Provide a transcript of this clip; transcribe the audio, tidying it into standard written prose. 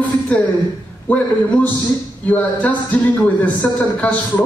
Ufite wenda uyu munsi you are just dealing with a certain cash flow.